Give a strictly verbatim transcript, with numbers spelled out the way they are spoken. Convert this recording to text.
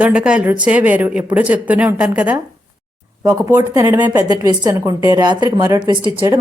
దొండకాయలు రుచే వేరు, ఎప్పుడూ చెప్తూనే ఉంటాను కదా. ఒక పూట తినడమే పెద్ద ట్విస్ట్ అనుకుంటే రాత్రికి మరో ట్విస్ట్ ఇచ్చాడు.